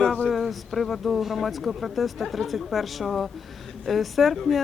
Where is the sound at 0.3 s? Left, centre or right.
Centre.